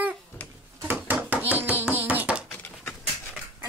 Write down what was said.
Nyi, nyi, nyi, nyi.